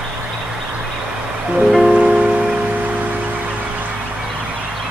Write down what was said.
(no speech)